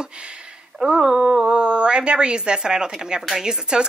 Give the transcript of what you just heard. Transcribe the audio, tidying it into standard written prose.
Ooh, I've never used this and I don't think I'm ever going to use it. So it's